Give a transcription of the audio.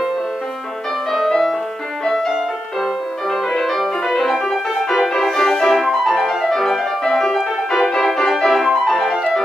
(no speech)